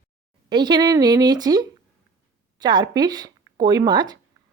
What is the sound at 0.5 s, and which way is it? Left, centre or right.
A woman's voice, centre.